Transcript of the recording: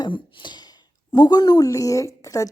முகநூல்லையே.